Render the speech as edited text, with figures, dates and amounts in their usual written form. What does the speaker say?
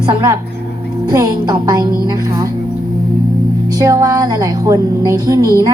สำหรับ เพลงต่อไปนี้นะคะ เชื่อว่าหลาย ๆ คนในที่นี้น่า